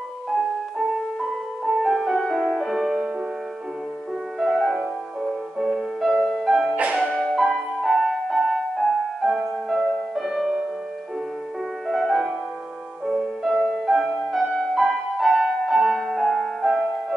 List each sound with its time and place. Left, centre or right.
1.6 s music: centre
4.4 s music: centre
4.7 s music: centre
6.6 s music: right
7.1 s music: centre
11.9 s music: centre